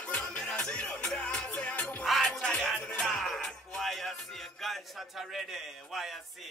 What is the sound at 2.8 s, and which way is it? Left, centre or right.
Music, centre.